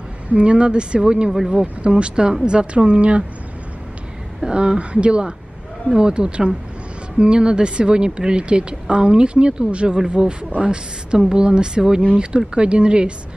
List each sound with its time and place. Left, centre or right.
0.3 s speech: right
4.4 s speech: right